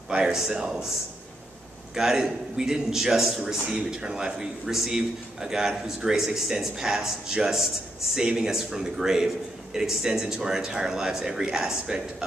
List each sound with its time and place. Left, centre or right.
0.1 s a man's voice: centre
2.0 s a man's voice: centre